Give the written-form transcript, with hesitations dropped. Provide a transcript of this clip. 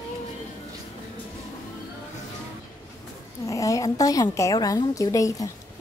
Trời ơi, anh tới hàng kẹo rồi anh không chịu đi nè.